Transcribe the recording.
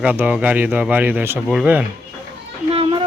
টাকা দাও, গাড়ি দাও, বাড়ি দাও, সব বলবেন? না, আমার।